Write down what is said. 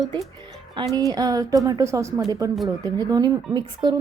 आणि टोमॅटो सॉसमध्ये पण बुडवते, म्हणजे दोन्ही मिक्स करून.